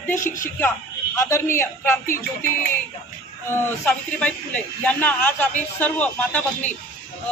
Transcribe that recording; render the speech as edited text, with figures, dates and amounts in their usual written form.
शिक्षिका आदरणीय क्रांती ज्योती सावित्रीबाई फुले यांना आज आम्ही सर्व माता भगिनी.